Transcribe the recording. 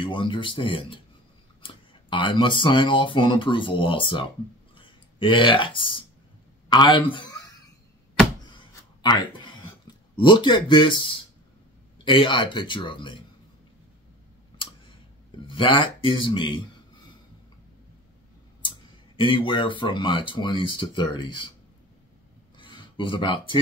You understand. I must sign off on approval also. Yes. All right. Look at this AI picture of me. That is me. Anywhere from my 20s to 30s. With about 10